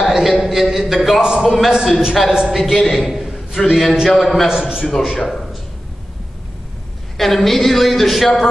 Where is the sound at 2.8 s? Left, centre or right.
Centre.